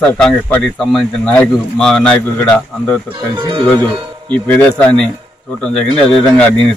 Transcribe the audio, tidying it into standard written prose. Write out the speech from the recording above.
కాంగ్రెస్ పార్టీకి సంబంధించిన నాయకులు, మా నాయకులు కూడా అందరితో కలిసి ఈరోజు ఈ ప్రదేశాన్ని చూడటం జరిగింది. అదేవిధంగా దీనికి